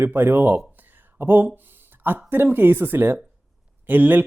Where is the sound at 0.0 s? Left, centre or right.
Right.